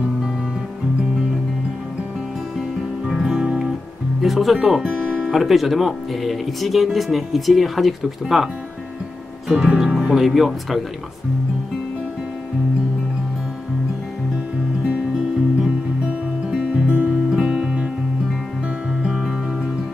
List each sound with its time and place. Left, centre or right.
3.1 s music: centre
4.2 s speech: centre
5.3 s speech: centre
9.5 s speech: centre
15.6 s music: centre
16.8 s music: right
17.3 s music: centre
19.0 s music: centre